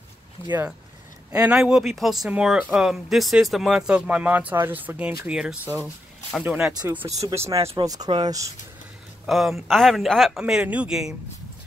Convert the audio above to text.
Yeah. And I will be posting more. This is the month of my montages for game creators, so I'm doing that too for Super Smash Bros. Crush. I made a new game.